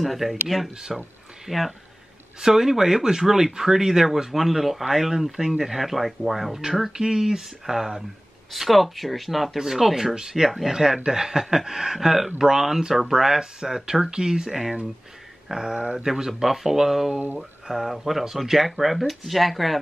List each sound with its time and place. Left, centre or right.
0.0 s speech: centre
0.7 s speech: centre
1.5 s speech: centre
2.4 s speech: centre
6.9 s speech: centre
14.5 s speech: centre